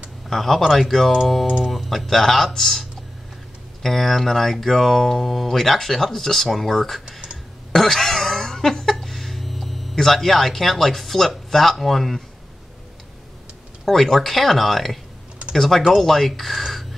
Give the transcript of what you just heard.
How about I go like that? And then I go... Wait, actually, how does this one work? Because, I can't, like, flip that one. Or wait, or can I? Because if I go like...